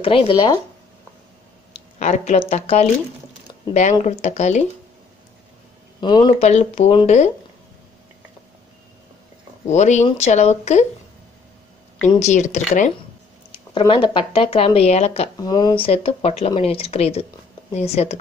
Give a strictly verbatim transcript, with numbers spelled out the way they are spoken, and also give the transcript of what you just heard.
இதில் அரை கிலோ தக்காளி, பெங்களூர் தக்காளி, மூணு பல் பூண்டு, ஒரு இன்ச் அளவுக்கு இஞ்சி எடுத்துருக்கிறேன். அப்புறமா இந்த பட்டை, கிராம்பு, ஏலக்காய் மூணும் சேர்த்து பொட்டலம் பண்ணி வச்சுருக்கிறேன். இது இதையும் சேர்த்து.